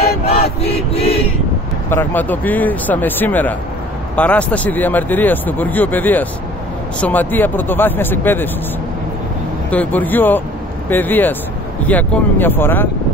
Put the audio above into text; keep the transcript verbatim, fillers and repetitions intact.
Μαθητή! Πραγματοποιήσαμε σήμερα παράσταση διαμαρτυρίας του Υπουργείου Παιδείας, Σωματεία Πρωτοβάθμιας Εκπαίδευσης. Το Υπουργείο Παιδείας για ακόμη μια φορά.